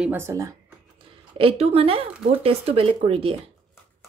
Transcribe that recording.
মছলা। এইটো মানে বহুত টেষ্টটো বেলেগ কৰি দিয়ে।